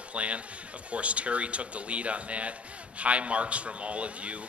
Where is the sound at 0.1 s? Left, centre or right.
Right.